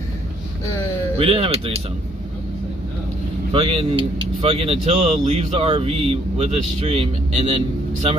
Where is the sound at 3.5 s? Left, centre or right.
Right.